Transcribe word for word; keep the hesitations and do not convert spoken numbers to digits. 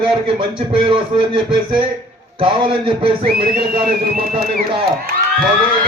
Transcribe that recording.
గారికి మంచి పేరు వస్తుందని చెప్పేసి, కావాలని చెప్పేసి మెడికల్ కాలేజీల మొత్తాన్ని కూడా ప్రైవేట్.